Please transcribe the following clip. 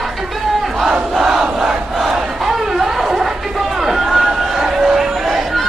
আল্লাহু আকবার।